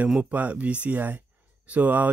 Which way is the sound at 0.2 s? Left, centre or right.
Right.